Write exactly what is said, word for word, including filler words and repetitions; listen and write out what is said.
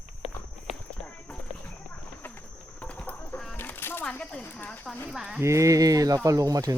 เมื่อวานก็ตื่นเช้าตอนที่มา นี่เราก็ลงมาถึง